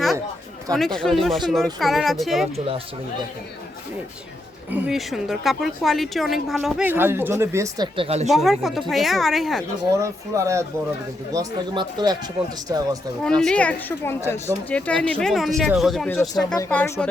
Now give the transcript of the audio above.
অনেক সুন্দর সুন্দর কালার আছে। চলে আসছে কিন্তু দেখেন, খুবই সুন্দর কাপড় কোয়ালিটি অনেক ভালো হবে। এগুলো শাড়ির জন্য বেস্ট একটা কালেকশন। বহর কত ভাইয়া? 2.5 হাত। এগুলো বড় ফুল 2.5 হাত বড় হবে কিন্তু। গজ থাকে মাত্র 150 টাকা গজ থাকবে। অনলি 150, যেটাই নেবেন অনলি 150 টাকা পার।